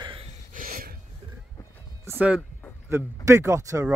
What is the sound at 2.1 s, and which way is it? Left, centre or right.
Speech, centre.